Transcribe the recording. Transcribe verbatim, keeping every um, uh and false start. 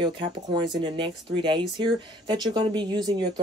Capricorns, in the next three days here that you're gonna be using your